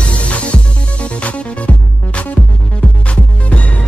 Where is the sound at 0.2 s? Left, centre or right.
Left.